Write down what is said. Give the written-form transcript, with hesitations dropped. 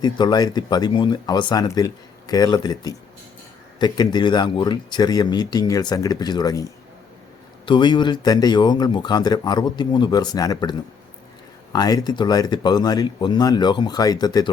1913 അവസാനത്തിൽ കേരളത്തിലെത്തി. തെക്കൻ തിരുവിതാംകൂറിൽ ചെറിയ മീറ്റിങ്ങുകൾ സംഘടിപ്പിച്ചു തുടങ്ങി. തുവയൂരിൽ തന്റെ യോഗങ്ങൾ മുഖാന്തരം 63 പേർ സ്നാനപ്പെടുന്നു. 1914 ഒന്നാം ലോകമഹായുദ്ധത്തെ